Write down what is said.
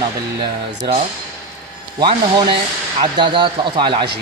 بالزرار. وعندنا هون عدادات لقطع العجين.